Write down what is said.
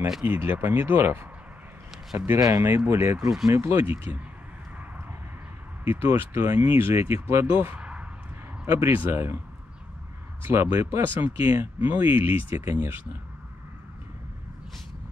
И для помидоров. Отбираю наиболее крупные плодики. И то, что ниже этих плодов, обрезаю. Слабые пасынки, ну и листья, конечно.